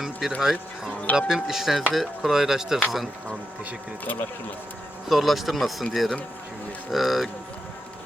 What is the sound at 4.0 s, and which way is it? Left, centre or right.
Speech, left.